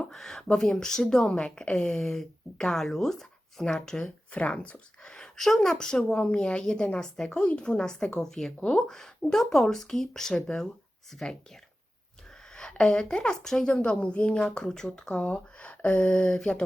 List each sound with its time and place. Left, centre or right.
0.0 s a sound: centre
0.4 s a woman's voice: centre
2.0 s speech: centre
4.3 s speech: left
12.5 s speech: centre